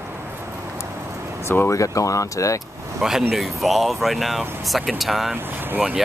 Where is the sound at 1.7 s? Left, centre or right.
Left.